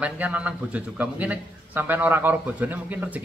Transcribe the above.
Sampean kan nang bojo juga. Mungkin nek sampean ora karo bojone mungkin rezeki.